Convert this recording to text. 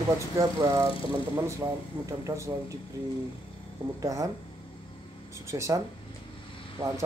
Lupa juga buat teman-teman, mudah-mudahan selalu diberi kemudahan, kesuksesan, lancar.